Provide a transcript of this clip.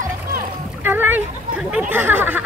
Aray! Ito.